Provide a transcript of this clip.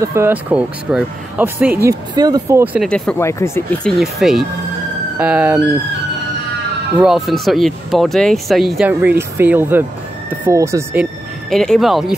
The first corkscrew. Obviously, you feel the force in a different way because it's in your feet, rather than sort of your body, so you don't really feel the forces well, you